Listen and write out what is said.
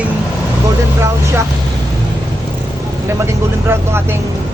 Golden brown siya. Hanggang maging golden brown itong ating